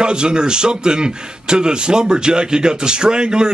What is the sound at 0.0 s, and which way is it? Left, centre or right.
Speech, right.